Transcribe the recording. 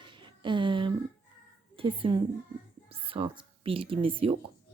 Kesin saat bilgimiz yok.